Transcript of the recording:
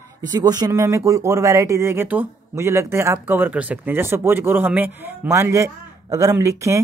इसी क्वेश्चन में हमें कोई और वैरायटी देंगे तो मुझे लगता है आप कवर कर सकते हैं। जैसे सपोज करो हमें मान लिया अगर हम लिखें।